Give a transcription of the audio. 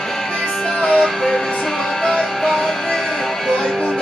Missä oot, baby, sua kaipaan niin. Voi kun.